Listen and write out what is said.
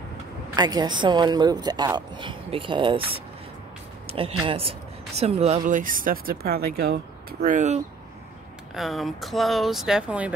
I guess someone moved out because it has some lovely stuff to probably go through. Clothes, definitely.